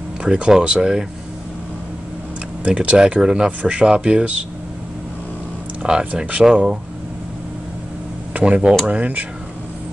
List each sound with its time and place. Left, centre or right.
0.2 s speech: centre
2.6 s speech: right
5.9 s speech: centre
8.5 s speech: centre